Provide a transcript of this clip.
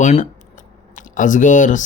पण अजगर.